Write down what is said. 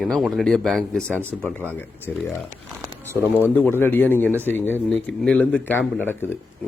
உடனடியாக பேங்க்கு சாங்ஷன் பண்ணுறாங்க. சரியா? ஸோ நம்ம வந்து உடனடியாக நீங்கள் என்ன செய்யுங்க, இன்னையிலேருந்து கேம்ப் நடக்குது.